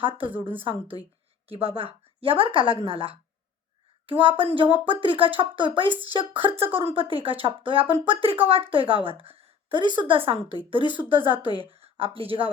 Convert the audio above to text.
हात जोडून सांगतोय की बाबा या बरं का लग्नाला. किंवा आपण जेव्हा पत्रिका छापतोय, पैसे खर्च करून पत्रिका छापतोय, आपण पत्रिका वाटतोय गावात, तरीसुद्धा सांगतोय, तरीसुद्धा जातोय. आपली जी गावात.